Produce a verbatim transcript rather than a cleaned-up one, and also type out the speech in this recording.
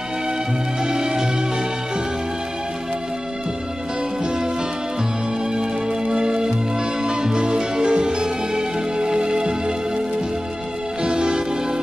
(no speech)